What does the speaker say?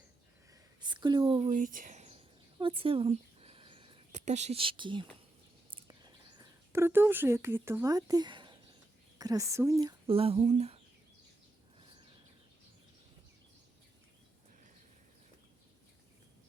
Скльовують. Оце вам пташечки. Продовжує квітувати красуня лагуна.